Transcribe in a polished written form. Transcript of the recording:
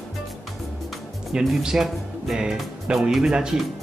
Nhấn phím Set để đồng ý với giá trị.